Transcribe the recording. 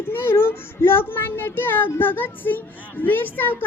Nehru, Lokmanya Tilak, Bhagat Singh, Veer Savarkar.